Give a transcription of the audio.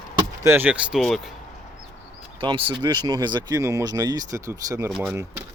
Теж як столик. Там сидиш, ноги закинув, можна їсти, тут все нормально.